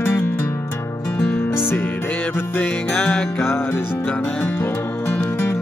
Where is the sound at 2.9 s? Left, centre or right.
Left.